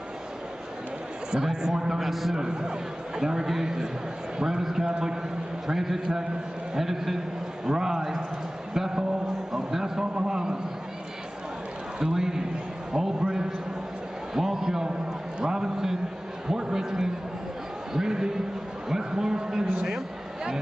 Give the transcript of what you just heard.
Event 432, Narragansett, Paramus Catholic, Transit Tech, Edison, Rye, Bethel of Nassau, Bahamas, Delaney, Old Bridge, Wallkill, Robinson, Port Richmond, Granby, West Morris Midlands, Sam?